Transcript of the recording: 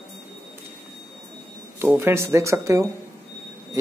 तो फ्रेंड्स देख सकते हो।